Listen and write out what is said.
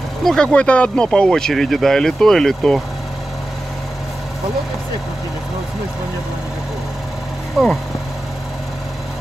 Ну, какое-то одно по очереди, да, или то, или то. Баллоны все крутились, но смысла не было никакого. Ну.